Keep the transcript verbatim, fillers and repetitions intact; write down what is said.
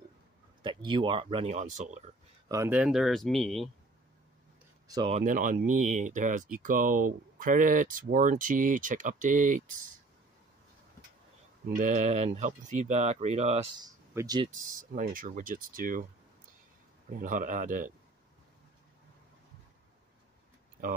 that you are running on solar. And then there's me. So, and then on me, there's eco credits, warranty, check updates, and then help and feedback, rate us, widgets. I'm not even sure widgets do. I don't even know how to add it.